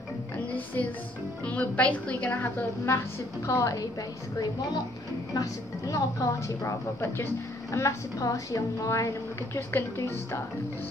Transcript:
And we're basically going to have a massive party, basically. Well, not massive, not a party rather, but just a massive party online, and we're just going to do stuff.